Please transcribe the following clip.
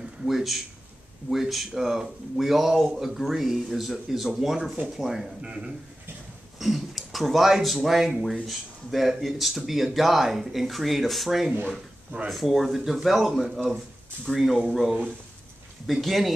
Which we all agree is a wonderful plan, provides language that it's to be a guide and create a framework for the development of Greenough Road, beginning.